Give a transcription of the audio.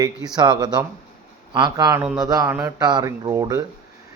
സ്വാഗതം. ആ കാണുന്നതാണ് ടാറിംഗ് റോഡ്.